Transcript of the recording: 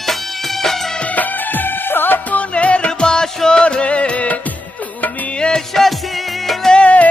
স্বপ্নের বাসরে তুমি এসেছিলে।